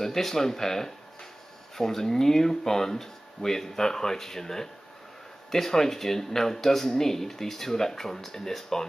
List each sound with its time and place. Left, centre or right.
0.0 s speech: centre